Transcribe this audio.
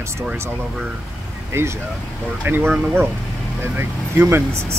Stories all over Asia or anywhere in the world. And like humans.